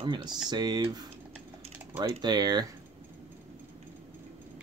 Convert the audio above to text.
I'm going to save right there.